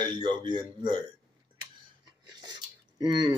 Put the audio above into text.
You gonna be in look.